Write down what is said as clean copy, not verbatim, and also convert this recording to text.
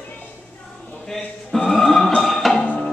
Okay.